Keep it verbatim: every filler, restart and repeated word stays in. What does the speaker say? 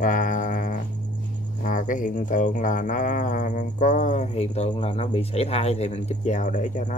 Và à, cái hiện tượng là nó có hiện tượng là nó bị sảy thai thì mình chích vào để cho nó.